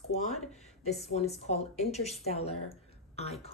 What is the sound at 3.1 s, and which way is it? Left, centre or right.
Speech, centre.